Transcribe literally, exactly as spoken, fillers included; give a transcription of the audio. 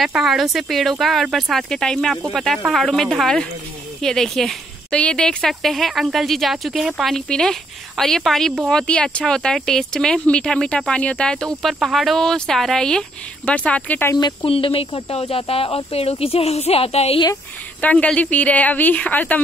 पहाड़ों से पेड़ों का, और बरसात के टाइम में आपको पता है पहाड़ों में धार, ये देखिए। तो ये देख सकते हैं अंकल जी जा चुके हैं पानी पीने, और ये पानी बहुत ही अच्छा होता है टेस्ट में, मीठा मीठा पानी होता है। तो ऊपर पहाड़ों से आ रहा है ये, बरसात के टाइम में कुंड में इकट्ठा हो जाता है और पेड़ों की जड़ों से आता है ये। तो अंकल जी पी रहे हैं अभी, और तब।